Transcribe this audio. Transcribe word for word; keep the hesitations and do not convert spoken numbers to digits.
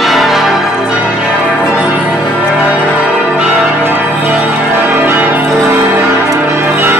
(no speech)